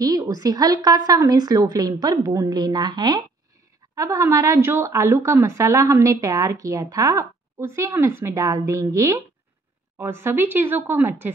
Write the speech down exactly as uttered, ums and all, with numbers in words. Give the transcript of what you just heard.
उसे हल्का सा हमें स्लो फ्लेम पर भून लेना है। अब हमारा जो आलू का मसाला हमने तैयार किया था उसे हम इसमें डाल देंगे और सभी चीज़ों को हम अच्छे।